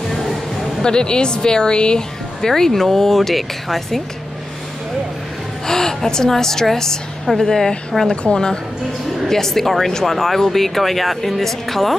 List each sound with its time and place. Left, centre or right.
0.8 s speech: centre
5.7 s speech: centre
8.2 s speech: centre